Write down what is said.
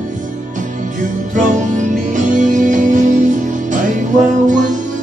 อยู่ตรงนี้ ไม่ว่าวัน